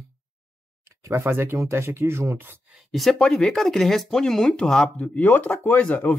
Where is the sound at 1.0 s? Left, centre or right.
Right.